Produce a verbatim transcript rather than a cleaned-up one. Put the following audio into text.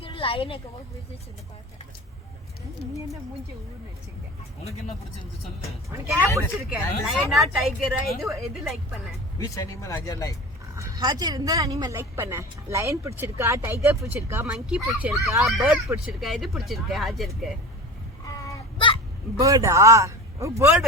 லயனுக்கு ரொம்ப பிடிச்சிருச்சு இந்த பார்க்க. நீ என்ன மூஞ்சி ஊர்னு வச்சுக்க. உனக்கு என்ன பிடிச்சிருந்துச்சு சொல்லு. உனக்கு என்ன பிடிச்சிருக்கு? லயனா, டைகரா, எது எது லைக் பண்ண? Which animal Hajar like? Hajar எந்த அனிமல் லைக் பண்ண? லயன் பிடிச்சிருக்கா, டைகர் பிடிச்சிருக்கா, மங்கி பிடிச்சிருக்கா, பேர்ட் பிடிச்சிருக்கா? எது பிடிச்சிருக்கு ஹாஜருக்கு? பேர்டா? பேர்டு.